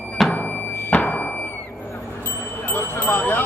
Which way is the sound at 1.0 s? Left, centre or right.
Left.